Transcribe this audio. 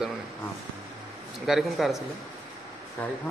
তাৰমানে? অঁ। গাড়ীখন কাৰ আছিলে? গাড়ীখন।